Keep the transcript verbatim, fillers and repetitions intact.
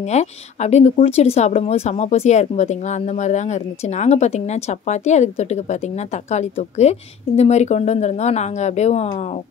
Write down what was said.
அப்படியே இந்த குளிச்சுட்டு சாப்பிடும்போது செம்ம பசியாக இருக்கும் பார்த்தீங்களா, அந்த மாதிரி தாங்க இருந்துச்சு. நாங்கள் பார்த்தீங்கன்னா சப்பாத்தி, அதுக்கு தொட்டுக்க பார்த்தீங்கன்னா தக்காளி தொக்கு இந்த மாதிரி கொண்டு வந்திருந்தோம். நாங்கள் அப்படியே.